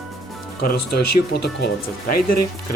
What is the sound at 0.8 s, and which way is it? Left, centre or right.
Speech, left.